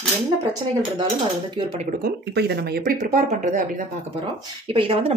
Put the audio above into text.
என்ன பிரச்சனைகள் இருந்தாலும் அதை வந்து க்யூர் பண்ணி கொடுக்கும். இப்போ இதை நம்ம எப்படி ப்ரிப்பேர் பண்ணுறது அப்படின்னு தான் பார்க்க போகிறோம். இப்போ இதை வந்து நம்ம